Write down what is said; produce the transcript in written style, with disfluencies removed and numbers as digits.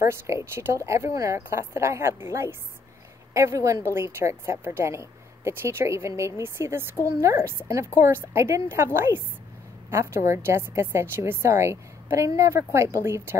First grade, she told everyone in our class that I had lice. Everyone believed her except for Denny. The teacher even made me see the school nurse, and of course, I didn't have lice. Afterward, Jessica said she was sorry, but I never quite believed her.